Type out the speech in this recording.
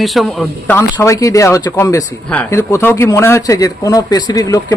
ত্রাণ সবাইকেই দেওয়া হচ্ছে কম বেশি, হ্যাঁ। কিন্তু কোথাও কি মনে হচ্ছে যে কোনো স্পেসিফিক লোককে?